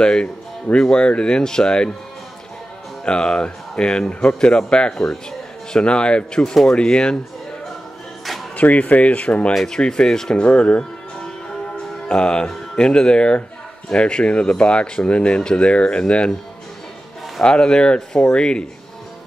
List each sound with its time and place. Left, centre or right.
0.0 s speech: centre
3.1 s speech: centre
8.5 s speech: left
9.5 s speech: centre
9.8 s speech: centre
17.4 s speech: centre